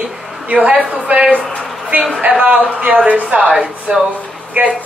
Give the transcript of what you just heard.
You have to first think about the other side. So get